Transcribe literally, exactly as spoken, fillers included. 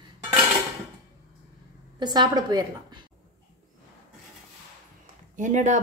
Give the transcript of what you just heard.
இப்போ சாப்பிட போயிடலாம். என்னடா.